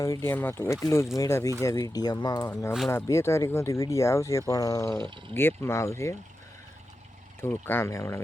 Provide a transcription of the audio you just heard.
વિડીયોમાં તો એટલું જ. મળ્યા બીજા વિડીયોમાં. અને હમણાં 2 તારીખ સુધી વિડીયો આવશે, પણ ગેપમાં આવશે, થોડું કામ છે હમણાં.